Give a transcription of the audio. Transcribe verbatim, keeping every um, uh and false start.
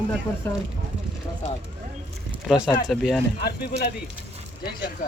प्रसादचं बियाणे.